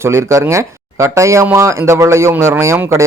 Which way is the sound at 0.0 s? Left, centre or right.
Right.